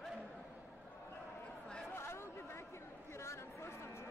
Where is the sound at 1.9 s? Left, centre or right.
Left.